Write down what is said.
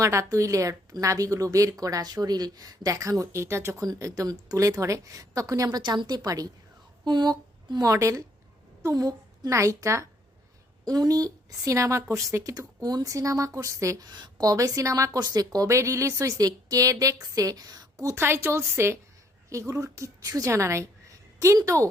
তুইলে নাভিগুলো বের করা, শরীর দেখানো, এটা যখন একদম তুলে ধরে তখনই আমরা জানতে পারি উমুক মডেল, তুমুক নায়িকা, উনি সিনেমা করছে, কিন্তু কোন সিনেমা করছে, কবে সিনেমা করছে, কবে রিলিজ হয়েছে, কে দেখছে, কোথায় চলছে, এগুলোর কিচ্ছু জানা নাই। কিন্তু।